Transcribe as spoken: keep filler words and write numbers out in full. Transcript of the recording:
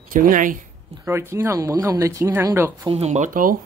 Trận này, rồi chiến thần vẫn không thể chiến thắng được Phong Thần Bảo Tố.